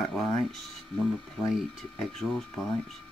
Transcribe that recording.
Backlights, number plate, exhaust pipes.